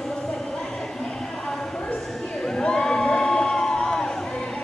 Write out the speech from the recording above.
Looks like Blackjack may have our first year during the holiday period.